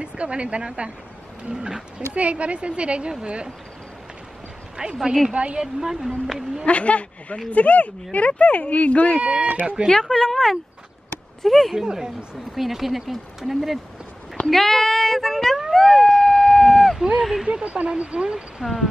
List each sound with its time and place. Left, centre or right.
0.0 s speech: right
2.1 s speech: right
4.8 s speech: right
5.6 s speech: centre
6.6 s speech: left
9.2 s speech: right
9.8 s speech: centre
11.7 s speech: centre
12.5 s speech: centre
14.4 s a sound: centre
17.5 s speech: right
18.6 s speech: centre